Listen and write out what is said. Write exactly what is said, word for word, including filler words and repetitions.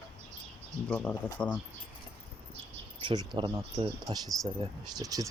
Buralarda falan çocukların attığı taş izleri, işte çizik.